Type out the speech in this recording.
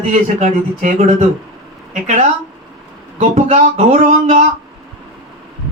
చేసే కాడు ఇది చేయకూడదు. ఎక్కడ గొప్పగా గౌరవంగా.